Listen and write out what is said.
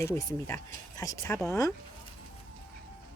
있습니다. 44번.